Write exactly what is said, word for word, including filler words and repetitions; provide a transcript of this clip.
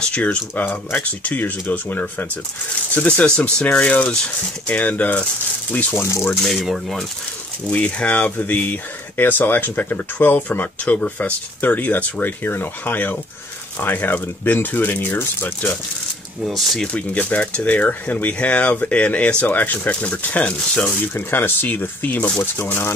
Year's, uh, actually two years ago's Winter Offensive. So this has some scenarios and uh, at least one board, maybe more than one. We have the A S L Action Pack number twelve from Oktoberfest thirty. That's right here in Ohio. I haven't been to it in years, but uh, we'll see if we can get back to there. And we have an A S L Action Pack number ten, so you can kind of see the theme of what's going on.